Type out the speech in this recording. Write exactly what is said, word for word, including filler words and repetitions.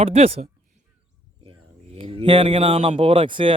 Not this. ಏನ್ಗಿನ ನಮ್ಮ ಪೌರಾಕ್ಸಿ.